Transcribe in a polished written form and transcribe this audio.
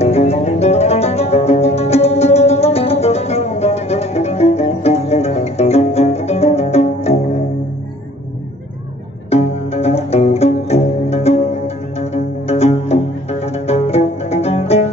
(no speech)